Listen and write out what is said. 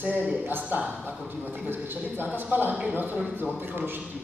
Serie a stampa, continuativa e specializzata, spalanca il nostro orizzonte conoscitivo.